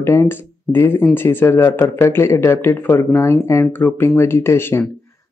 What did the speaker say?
Rodents, these incisors are perfectly adapted for gnawing and cropping vegetation.